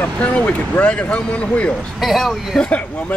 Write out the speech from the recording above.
A panel, we could drag it home on the wheels. Hell yeah. Well,